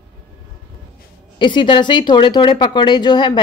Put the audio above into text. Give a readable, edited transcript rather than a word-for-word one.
इसी तरह से ही थोड़े थोड़े पकौड़े जो है।